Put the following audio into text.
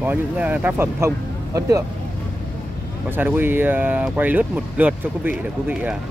Có những tác phẩm thông ấn tượng. Bonsai Huy quay lướt một lượt cho quý vị để quý vị.